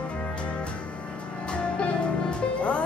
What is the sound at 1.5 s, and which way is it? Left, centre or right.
Music, left.